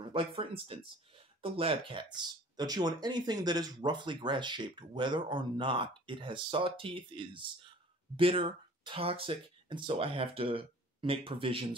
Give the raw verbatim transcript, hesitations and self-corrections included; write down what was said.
Like, for instance, the lab cats. They'll chew on anything that is roughly grass-shaped, whether or not it has saw teeth, is bitter, toxic, and so I have to make provisions.